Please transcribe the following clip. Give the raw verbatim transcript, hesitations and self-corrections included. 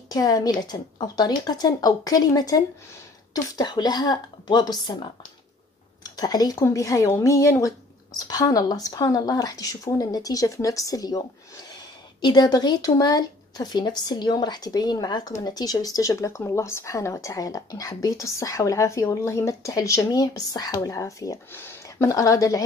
كاملة أو طريقة أو كلمة تفتح لها أبواب السماء، فعليكم بها يوميا، وسبحان الله سبحان الله راح تشوفون النتيجة في نفس اليوم. إذا بغيتوا مال ففي نفس اليوم راح تبين معاكم النتيجة ويستجب لكم الله سبحانه وتعالى. إن حبيتوا الصحة والعافية، والله يمتع الجميع بالصحة والعافية. من أراد العلم.